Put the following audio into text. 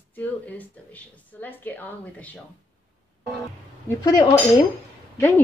Still is delicious. So let's get on with the show. You put it all in, then you